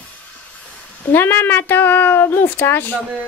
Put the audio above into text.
No mama, to mów coś. Mamy.